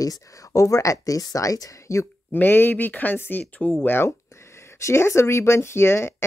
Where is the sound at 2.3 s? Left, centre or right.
Left.